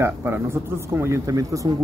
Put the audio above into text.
Para nosotros como ayuntamiento es un